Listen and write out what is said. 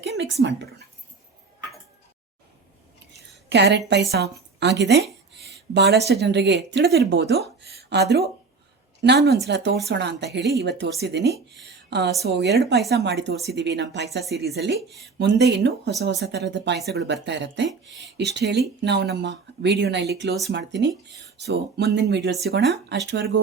Mix ಮಾಡಿಬಿಡೋಣ. Carrot ಪಾಯಸ ಆಗಿದೆ. ಭಾಳಷ್ಟು ಜನರಿಗೆ ತಿಳಿದಿರ್ಬೋದು, ಆದರೂ ನಾನು ಒಂದ್ಸಲ ತೋರಿಸೋಣ ಅಂತ ಹೇಳಿ ಇವತ್ತು ತೋರಿಸಿದ್ದೀನಿ. ಸೊ ಎರಡು ಪಾಯಸ ಮಾಡಿ ತೋರಿಸಿದ್ದೀವಿ ನಮ್ಮ ಪಾಯಸ ಸೀರೀಸಲ್ಲಿ. ಮುಂದೆ ಇನ್ನೂ ಹೊಸ ಹೊಸ ಥರದ ಪಾಯಸಗಳು ಬರ್ತಾ ಇರುತ್ತೆ. ಇಷ್ಟು ಹೇಳಿ ನಾವು ನಮ್ಮ ವಿಡಿಯೋನ ಇಲ್ಲಿ ಕ್ಲೋಸ್ ಮಾಡ್ತೀನಿ. ಸೊ ಮುಂದಿನ ವಿಡಿಯೋ ಸಿಗೋಣ. ಅಷ್ಟವರೆಗೂ.